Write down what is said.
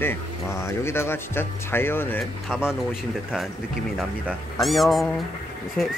와, 여기다가 진짜 자연을 담아 놓으신 듯한 느낌이 납니다. 안녕.